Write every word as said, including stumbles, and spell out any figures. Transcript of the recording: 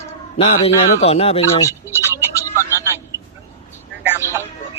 หน้าเป็นไงเมื่อก่อนหน้าเป็นไง ตอนนั้นน่ะ ดำทั้งหัว